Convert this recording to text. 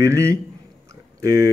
Li.